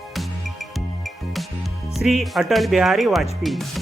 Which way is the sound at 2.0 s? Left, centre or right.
Centre.